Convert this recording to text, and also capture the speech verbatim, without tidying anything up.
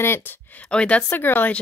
Minute. Oh wait, that's the girl I just.